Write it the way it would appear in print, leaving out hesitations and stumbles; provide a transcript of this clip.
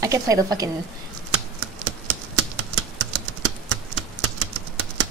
I could play the fucking.